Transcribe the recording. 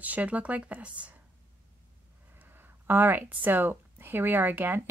It should look like this. All right, so here we are again.